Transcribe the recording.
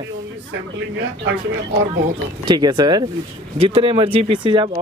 Only sampling है, आइटमें और बहुत है। ठीक है सर, जितने मर्जी पीसेज आप।